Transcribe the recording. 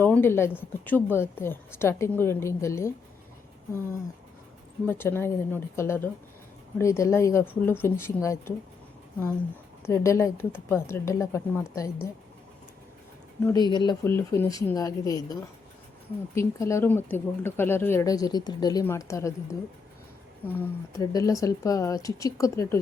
Round ಇಲ್ಲ, ಇದು ಸ್ವಲ್ಪ ಚೂಪ್ ಬರುತ್ತೆ ಸ್ಟಾರ್ಟಿಂಗು ಎಂಡಿಂಗಲ್ಲಿ. ತುಂಬ ಚೆನ್ನಾಗಿದೆ ನೋಡಿ ಕಲರು. ನೋಡಿ, ಇದೆಲ್ಲ ಈಗ ಫುಲ್ಲು ಫಿನಿಶಿಂಗ್ ಆಯಿತು. ಥ್ರೆಡ್ಡೆಲ್ಲ ಇತ್ತು, ಸ್ವಲ್ಪ ಥ್ರೆಡ್ಡೆಲ್ಲ ಕಟ್ ಮಾಡ್ತಾಯಿದ್ದೆ. ನೋಡಿ, ಈಗೆಲ್ಲ ಫುಲ್ಲು ಫಿನಿಶಿಂಗ್ ಆಗಿದೆ ಇದು. ಪಿಂಕ್ ಕಲರು ಮತ್ತು ಗೋಲ್ಡ್ ಕಲರು ಎರಡೇ ಜರಿ ಥ್ರೆಡ್ಡಲ್ಲಿ ಮಾಡ್ತಾ ಇರೋದು ಇದು. ಥ್ರೆಡ್ಡೆಲ್ಲ ಸ್ವಲ್ಪ ಚಿಕ್ಕ ಚಿಕ್ಕ ಥ್ರೆಡ್ಡು.